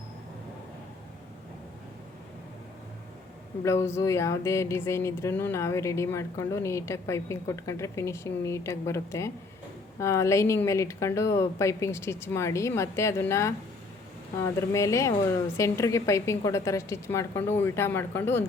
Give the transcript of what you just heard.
Blouse ಯಾವುದೇ design ಇದ್ರೂ ನಾವೇ ರೆಡಿ ಮಾಡಿಕೊಂಡು ನೀಟಾಗಿ ಪೈಪಿಂಗ್ ಕೊಟ್ಕೊಂಡ್ರೆ ಫಿನಿಶಿಂಗ್ ನೀಟಾಗಿ ಬರುತ್ತೆ. ಲೈನಿಂಗ್ ಮೇಲೆ ಇಟ್ಕೊಂಡು ಪೈಪಿಂಗ್ ಸ್ಟಿಚ್ ಮಾಡಿ ಮತ್ತು ಅದನ್ನು ಅದ್ರ ಮೇಲೆ ಸೆಂಟ್ರಿಗೆ ಪೈಪಿಂಗ್ ಕೊಡೋ ಥರ ಸ್ಟಿಚ್ ಮಾಡಿಕೊಂಡು ಉಲ್ಟಾ ಮಾಡಿಕೊಂಡು ಒಂದು.